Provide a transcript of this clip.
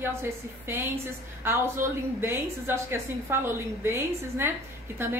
Aos recifenses, aos olindenses, acho que é assim que fala, olindenses, né? Que também